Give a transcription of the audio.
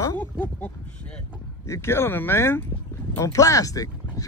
Huh? Shit. You're killing him, man. On plastic.